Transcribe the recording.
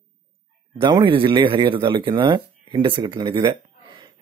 ದಾವಣಗೆರೆ ಜಿಲ್ಲೆ ಹರಿಹರ ತಾಲೂಕಿನ ಹಿಂಡಸಘಟ್ಟ ನಡೆದಿದೆ.